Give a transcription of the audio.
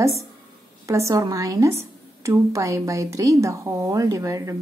Plus or minus 2 pi by 3 the whole divided.